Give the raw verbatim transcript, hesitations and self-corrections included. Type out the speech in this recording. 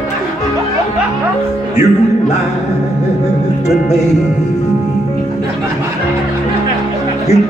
You laughed at me. You